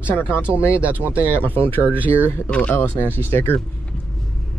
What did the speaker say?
Center console made. That's one thing. I got my phone chargers here, a little LS Nasty sticker.